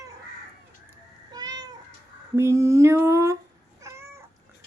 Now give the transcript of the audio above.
മിന്നു.